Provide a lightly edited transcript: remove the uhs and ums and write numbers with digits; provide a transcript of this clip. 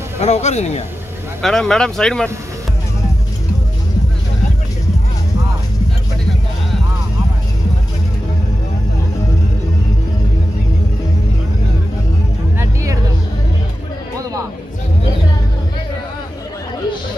Madam உட்காருங்க நீங்க. Madam madam side madam. போதுமா?